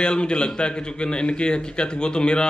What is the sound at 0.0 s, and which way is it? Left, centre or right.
Speech, left.